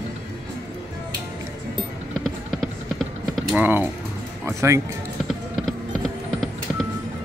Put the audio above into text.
Well, I think.